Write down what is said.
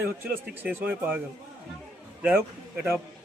হচ্ছিল, ঠিক সেই সময় পাওয়া গেল। যাই হোক, এটা।